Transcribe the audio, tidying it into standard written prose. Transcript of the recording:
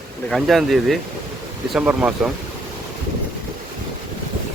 இன்றைக்கு 5ஆம் தேதி டிசம்பர் மாதம்.